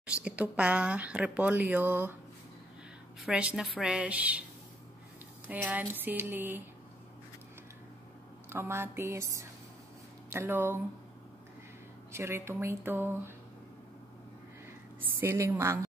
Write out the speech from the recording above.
Ito pa, repolyo. Fresh na fresh. Ayan, sili, kamatis, talong, cherry tomato, siling maanghang.